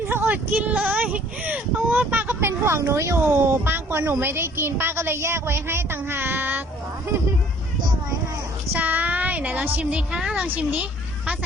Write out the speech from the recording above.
อดกินเลย เพราะว่าป้าก็เป็นห่วงหนูอยู่ ป้ากลัวหนูไม่ได้กิน ป้าก็เลยแยกไว้ให้ต่างหาก แยกไว้ให้เหรอ ใช่ ไหนลองชิมดิคะลองชิมดิป้าใส่